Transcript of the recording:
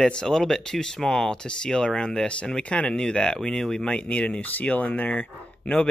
It's a little bit too small to seal around this, and we kind of knew that. We knew we might need a new seal in there. No